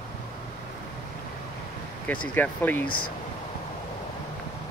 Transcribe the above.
Guess he's got fleas.